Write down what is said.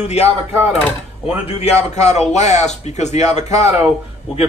The avocado, I want to do the avocado last because the avocado will get